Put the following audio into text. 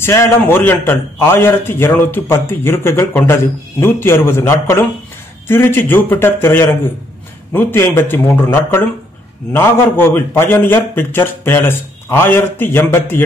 Salem oriental 1210 இருக்கைகள் கொண்டது, 160 நாட்களும், திருச்சி ஜூபிட்டர் திரையரங்கு 153 நாட்களும், நாகர்கோவில் பயனியர் பிக்சர்ஸ் பேலஸ் 1088.